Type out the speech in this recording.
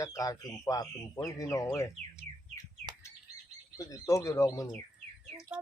อากาศขึ้นฟ้าขึ้นฝนพี่น้องเว้ย ก็สิตกอยู่ดอกมื้อนี้